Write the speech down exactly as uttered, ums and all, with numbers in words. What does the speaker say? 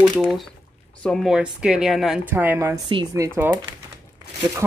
Do some more scallion and thyme and season it up. The